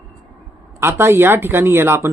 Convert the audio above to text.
आता या ठिकाणी याला आपण.